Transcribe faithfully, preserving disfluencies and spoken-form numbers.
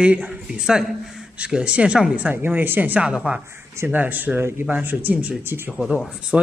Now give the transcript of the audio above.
比赛，是个线上比赛，因为线下的话现在是一般是禁止集体活动，所以。